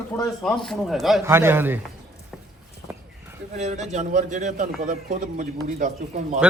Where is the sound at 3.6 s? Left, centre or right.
Right.